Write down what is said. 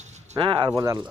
হ্যাঁ, আর বলে।